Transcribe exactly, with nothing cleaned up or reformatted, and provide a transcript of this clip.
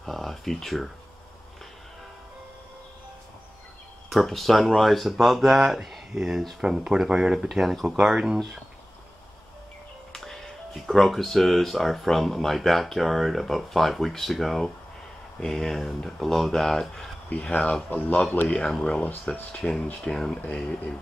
uh, feature. Purple Sunrise above that is from the Puerto Vallarta Botanical Gardens. The crocuses are from my backyard about five weeks ago. And below that we have a lovely amaryllis that's tinged in a, a